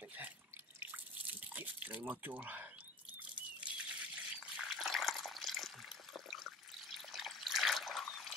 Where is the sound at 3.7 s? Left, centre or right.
Centre.